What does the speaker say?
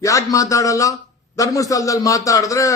ಯಾಕೆ ಮಾತಾಡಲ್ಲ? ಧರ್ಮಸ್ಥಳದಲ್ಲಿ ಮಾತಾಡಿದ್ರೆ.